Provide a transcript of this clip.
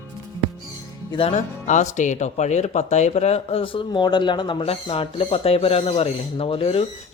ഇതാണ് ആ സ്റ്റേ കേട്ടോ. പഴയൊരു പത്തായപ്പുര മോഡലിലാണ്, നമ്മുടെ നാട്ടിലെ പത്തായപ്പുര എന്ന് പറയില്ലേ, എന്ന പോലെ ഒരു